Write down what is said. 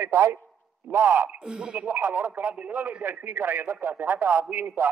Tahay ma gurmad waxaa la odhan karaa dee lamaba gaadhsiin karaya dadkaasi hataa haddii inta.